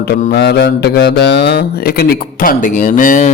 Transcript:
అంటున్నారంట కదా, ఇక నీకు పండుగనే.